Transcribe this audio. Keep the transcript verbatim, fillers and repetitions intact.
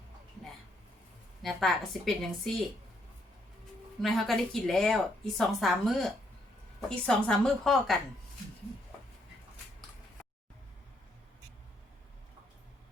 นะ หน้าตาก็สิเป็นอย่างซี่ น้อยเขาก็ได้กินแล้ว อีกสองสามมื้อ อีกสองสามมื้อพ่อกัน